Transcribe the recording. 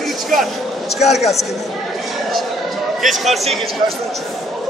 Çıkar. Çıkar kaskını. Geç karşıya geç, karşıdan çık.